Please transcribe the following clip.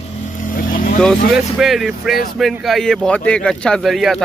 तो सुबह सुबह रिफ्रेशमेंट का ये बहुत एक अच्छा जरिया था।